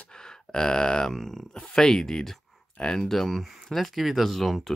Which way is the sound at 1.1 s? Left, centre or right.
Centre.